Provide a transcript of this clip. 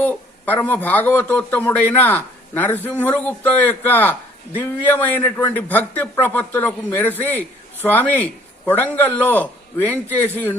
పరమ భాగవతోత్తముడైన నరసింహులు గుప్త యొక్క దివ్యమైనటువంటి భక్తి ప్రపత్తులకు మెరిసి స్వామి కొడంగల్లో వేంచేసి.